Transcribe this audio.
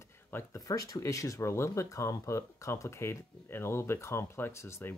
Like the first two issues were a little bit complicated and a little bit complex as they